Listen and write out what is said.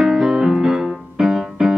(no speech)